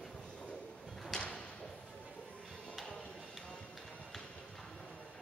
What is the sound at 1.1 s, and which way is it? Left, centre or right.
Thump, centre.